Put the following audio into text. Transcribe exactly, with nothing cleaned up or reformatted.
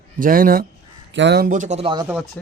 জানি না, ক্যামেরাম্যান বলছে কতটা আগাতে পারছে।